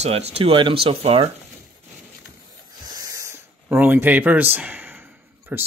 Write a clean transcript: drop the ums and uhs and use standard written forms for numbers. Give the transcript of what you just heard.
So that's two items so far. Rolling papers.